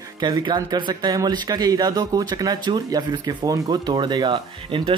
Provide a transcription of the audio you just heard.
क्या विक्रांत कर सकता है मलिश्का के इरादों को चकनाचूर या फिर उसके फोन को तोड़ देगा?